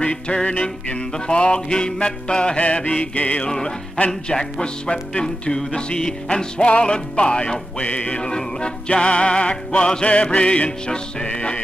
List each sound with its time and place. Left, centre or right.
0.0 s music: left
3.4 s music: centre
7.8 s music: left
8.2 s music: left